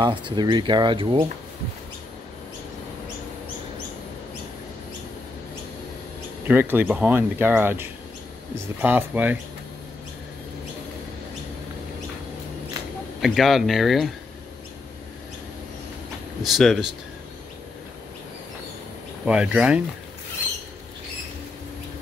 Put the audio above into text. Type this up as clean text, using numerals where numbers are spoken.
Path to the rear garage wall. Directly behind the garage is the pathway. A garden area is serviced by a drain.